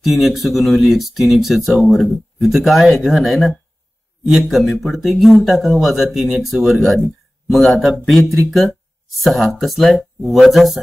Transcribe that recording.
3x गुणिले x, 3x चा वर्ग. इथं काय आहे? घन आहे ना, एक कमी पडतंय, घेऊन टाका वजा 3x वर्ग अधिक. मग आता बेत्रिक 6 कसला आहे? वजा 6.